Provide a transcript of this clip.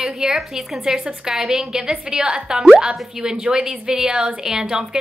New here, please consider subscribing. Give this video a thumbs up if you enjoy these videos, and don't forget